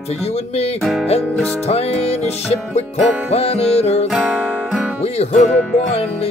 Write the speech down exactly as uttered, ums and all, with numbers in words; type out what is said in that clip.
To you and me and this tiny ship we call planet Earth. We hurtle blindly.